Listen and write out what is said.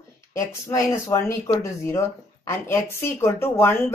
X minus 1 equal to 0 and x equal to 1.